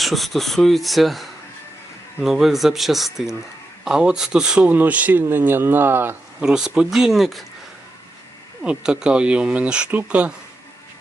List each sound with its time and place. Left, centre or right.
0.0 s speech: centre
4.7 s speech: right
6.4 s speech: centre
8.6 s speech: centre